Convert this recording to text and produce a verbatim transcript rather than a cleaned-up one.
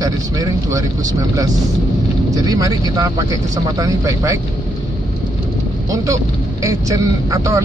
garis miring dua ribu sembilan belas. Jadi mari kita pakai kesempatan ini baik-baik untuk agent atau.